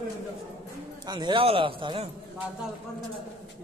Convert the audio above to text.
अंधेरा वाला रास्ता है ना।